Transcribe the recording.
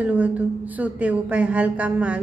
હતું. શું તે ઉપાય હાલ કામમાં?